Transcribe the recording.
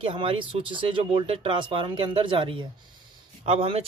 कि हमारी स्विच से जो वोल्टेज ट्रांसफार्मर के अंदर जा रही है। अब हमें।